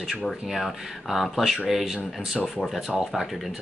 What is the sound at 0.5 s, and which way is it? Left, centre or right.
Speech, centre.